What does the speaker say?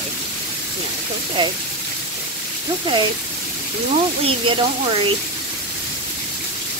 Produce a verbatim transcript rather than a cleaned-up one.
Yeah, it's okay. It's okay. We won't leave you, don't worry.